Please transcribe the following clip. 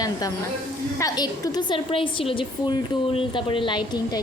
জানতাম না। তা একটু তো সারপ্রাইজ ছিল যে ফুল টুল, তারপরে লাইটিং।